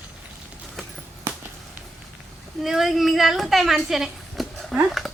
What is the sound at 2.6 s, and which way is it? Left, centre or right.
Speech, centre.